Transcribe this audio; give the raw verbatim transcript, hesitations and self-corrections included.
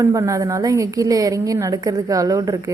பண்ணாதனால இங்கே கீழே இறங்கி நடக்கிறதுக்கு அலோட் இருக்கு.